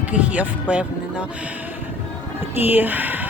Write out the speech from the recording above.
Яких я впевнена. І